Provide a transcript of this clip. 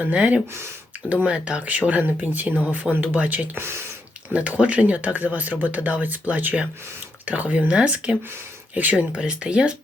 Думає так, що органи пенсійного фонду бачать надходження, так за вас роботодавець сплачує страхові внески. Якщо він перестає